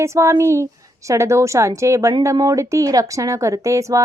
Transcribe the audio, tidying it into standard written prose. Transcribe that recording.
स्वामी, षडदोषांचे बंड मोडती रक्षण करते.